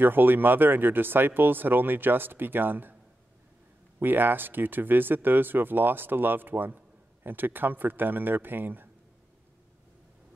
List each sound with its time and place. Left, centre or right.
0.0 s speech: right
4.0 s speech: right